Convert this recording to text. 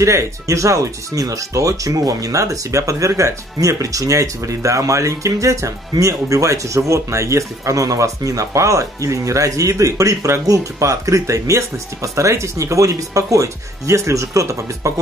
Теряете. Не жалуйтесь ни на что, чему вам не надо себя подвергать. Не причиняйте вреда маленьким детям. Не убивайте животное, если оно на вас не напало или не ради еды. При прогулке по открытой местности постарайтесь никого не беспокоить. Если же кто-то побеспокоит